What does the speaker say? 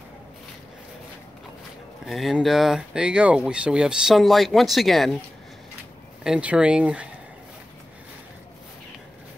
And there you go. So we have sunlight once again entering.